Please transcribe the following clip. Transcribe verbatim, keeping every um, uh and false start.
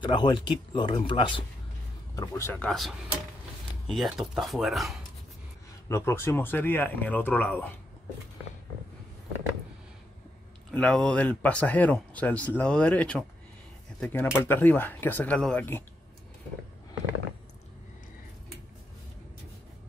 Trajo el kit, lo reemplazo, pero por si acaso. Y ya esto está fuera. Lo próximo sería en el otro lado. Lado del pasajero, o sea, el lado derecho. Este aquí en la parte de arriba, hay que sacarlo de aquí.